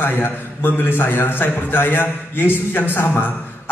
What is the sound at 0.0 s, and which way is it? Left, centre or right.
A man's voice, left.